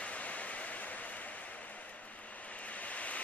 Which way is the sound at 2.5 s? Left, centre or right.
Left.